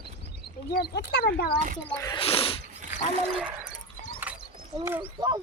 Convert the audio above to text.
જો કેટલા બધા વાંચેલા છે. ક્યાં?